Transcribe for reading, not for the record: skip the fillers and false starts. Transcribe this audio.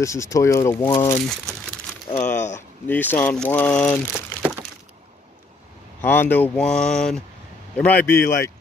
This is Toyota 1, Nissan 1, Honda 1. There might be like